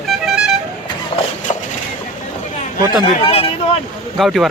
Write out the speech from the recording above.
कोथंबीर गावठी.